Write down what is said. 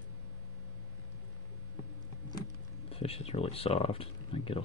Fish is really soft. I get a